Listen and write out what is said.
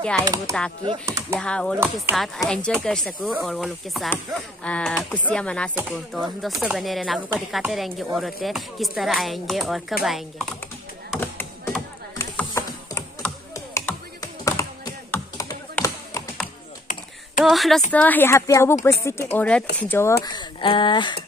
के आए हूँ ताकि यहाँ वो लोग के साथ एंजॉय कर सकूँ और वो लोग के साथ खुशियाँ मना सकूँ। तो दोस्तों बने रहना, आप लोग को दिखाते रहेंगे औरतें किस तरह आएंगे और कब आएंगे। तो दोस्तों यहाँ पे वो बस्ती की औरत जो।